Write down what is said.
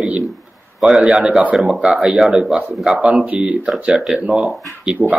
Kaya liyane kafir Mekah ayyana yub'atsun. Kapan diterjadekno iku.